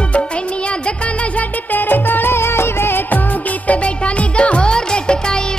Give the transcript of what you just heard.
اینیاں دکاناں چھڈ تیرے کولے آئی وے، توں کیتے بیٹھا نگاہ ہور دے ٹکائی۔